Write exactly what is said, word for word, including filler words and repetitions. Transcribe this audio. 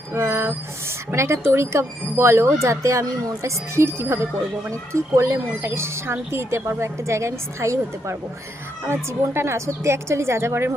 মানে একটা তরিকা বলো যাতে আমি মনটা স্থির কীভাবে করব, মানে কি করলে মনটাকে শান্তি দিতে পারবো, একটা জায়গায় আমি স্থায়ী হতে পারবো। আমার জীবনটা না সত্যি অ্যাকচুয়ালি যাযাবরের।